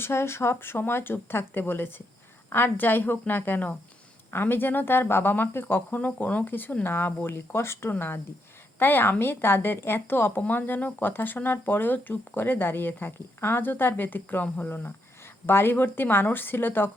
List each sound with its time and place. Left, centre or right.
0.0 s speech: left